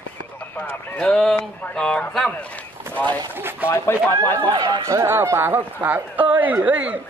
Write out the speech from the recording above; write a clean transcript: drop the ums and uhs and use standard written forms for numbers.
หนึ่งสองสามปล่อยปล่อยปล่อยปล่อยปล่อยปล่อย เอ้ยเอาป่าเขาป่าเอ้ยเฮ้ย